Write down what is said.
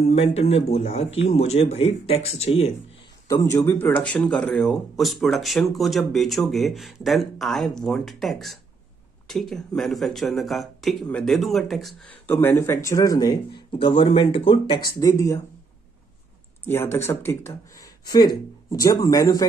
ने बोला कि मुझे भाई टैक्स चाहिए, तुम जो भी प्रोडक्शन कर रहे हो उस प्रोडक्शन को जब बेचोगे then I want tax. ठीक है, मैन्युफैक्चरर ने कहा ठीक है मैं दे दूंगा टैक्स। तो मैन्युफैक्चरर ने गवर्नमेंट को टैक्स दे दिया, यहां तक सब ठीक था। फिर जब मैन्युफैक्चरर